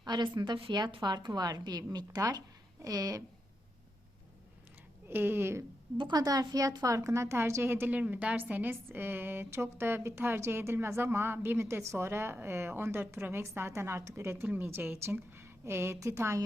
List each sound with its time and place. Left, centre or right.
0.0 s a woman's voice: right
5.0 s a woman's voice: right
6.0 s a woman's voice: right
6.2 s a woman's voice: right